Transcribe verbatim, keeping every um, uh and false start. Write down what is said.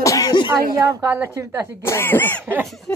አህያም ካለች ይምጣ፣ ችግር የለም።